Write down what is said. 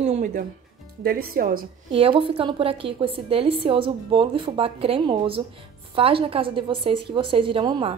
Úmida. Deliciosa. E eu vou ficando por aqui com esse delicioso bolo de fubá cremoso. Faz na casa de vocês que vocês irão amar.